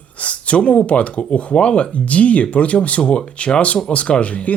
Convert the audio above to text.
В цьому випадку ухвала діє протягом всього часу оскарження.